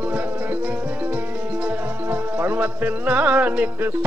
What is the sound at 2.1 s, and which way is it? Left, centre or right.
Music, right.